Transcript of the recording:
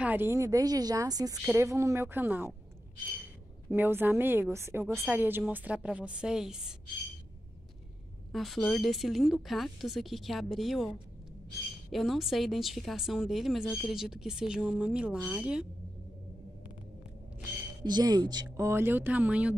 Karine, desde já se inscrevam no meu canal. Meus amigos, eu gostaria de mostrar para vocês a flor desse lindo cactus aqui que abriu, ó. Eu não sei a identificação dele, mas eu acredito que seja uma mamilária. Gente, olha o tamanho